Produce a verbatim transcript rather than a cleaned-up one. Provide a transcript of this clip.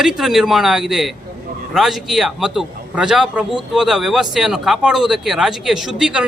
ಚರಿತ್ರೆ ನಿರ್ಮಾಣ ಆಗಿದೆ. ರಾಜಕೀಯ ಮತ್ತು ಪ್ರಜಾಪ್ರಭುತ್ವದ ವ್ಯವಸ್ಥೆಯನ್ನು ಕಾಪಾಡುವುದಕ್ಕೆ ರಾಜಕೀಯ ಶುದ್ಧೀಕರಣ.